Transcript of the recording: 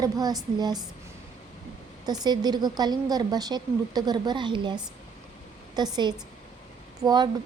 गर्भ असल्यास, तसेच दीर्घकालीन गर्भाशयात मृतगर्भ राहिल्यास, तसेच वॉर्ड.